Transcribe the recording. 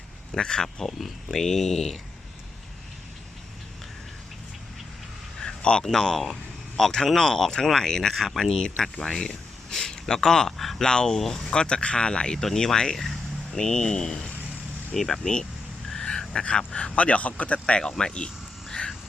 นะครับผมนี่ ออกหน่อออกทั้งหน่อออกทั้งไหลนะครับ อันนี้ตัดไว้ แล้วก็เราก็จะคาไหลตัวนี้ไว้ นี่แบบนี้ นะครับ เพราะเดี๋ยวเขาก็จะแตกออกมาอีก